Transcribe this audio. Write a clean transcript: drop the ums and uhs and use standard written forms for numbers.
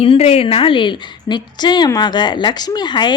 இன்றைய நாளில் நிச்சயமாக லக்ஷ்மி.